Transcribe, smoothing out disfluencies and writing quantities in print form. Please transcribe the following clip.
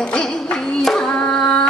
や。